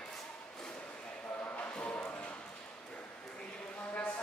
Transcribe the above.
Okay, but I'm on go right now. You become my best.